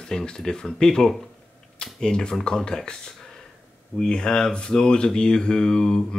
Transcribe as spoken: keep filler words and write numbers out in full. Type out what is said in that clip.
Things to different people in different contexts. We have those of you who